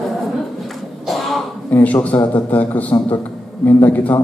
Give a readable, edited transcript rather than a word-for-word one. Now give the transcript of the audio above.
Én is sok szeretettel köszöntök mindenkit.